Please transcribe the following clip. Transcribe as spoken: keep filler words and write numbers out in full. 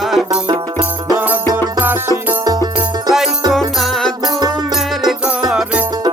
গো নগরবাসী, তাই কোনা ঘুমের ঘরে।